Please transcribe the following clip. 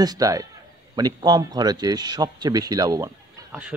বিজনেসটায় মানে কম খরচে সবচেয়ে বেশি লাভবান? আসলে।